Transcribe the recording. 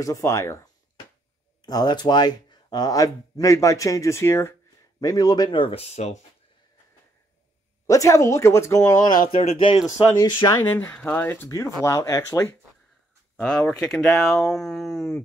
A fire. That's why I've made my changes here. Made me a little bit nervous. So let's have a look at what's going on out there today. The sun is shining. It's beautiful out, actually. We're kicking down.